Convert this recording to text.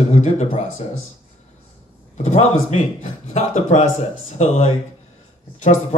Who did the process. But the problem is me, not the process. So like, trust the